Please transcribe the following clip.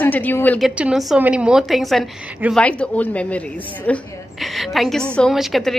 Isn't it? You will get to know so many more things and revive the old memories. Yes, thank you so much, Katerina.